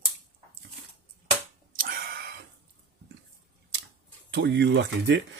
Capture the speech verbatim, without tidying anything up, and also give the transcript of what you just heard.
というわけで、